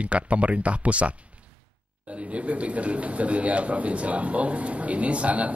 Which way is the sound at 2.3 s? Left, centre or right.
Right.